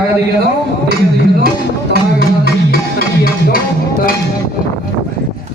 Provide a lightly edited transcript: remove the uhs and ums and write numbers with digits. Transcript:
தகதிகதோ திகதிகதோ தாகதையோ.